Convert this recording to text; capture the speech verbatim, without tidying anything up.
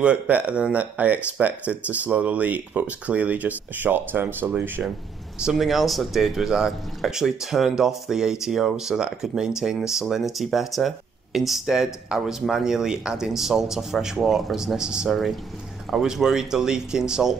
Worked better than I expected to slow the leak, but was clearly just a short-term solution. Something else I did was I actually turned off the A T O so that I could maintain the salinity better. Instead, I was manually adding salt or fresh water as necessary. I was worried the leaking salt